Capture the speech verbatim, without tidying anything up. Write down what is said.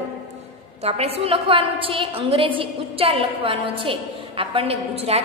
તો આપણે શું લખવાનું છે? અંગ્રેજી ઉચ્ચાર લખવાનો છે. આપણને ગુજરાતી.